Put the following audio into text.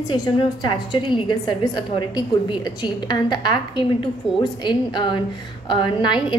Of statutory legal service authority could be achieved, and the act came into force in 9.